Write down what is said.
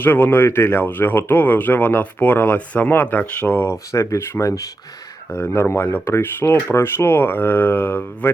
Вже воно і теля вже готове, вже вона впоралась сама, так що все більш-менш нормально пройшло.